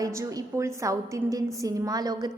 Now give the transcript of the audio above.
ബൈജു ഇപ്പോൾ south Indian cinema ലോകത്തെ.